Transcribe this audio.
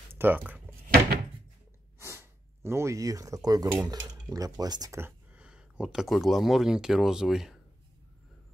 Так. Ну и какой грунт для пластика. Вот такой гламурненький розовый.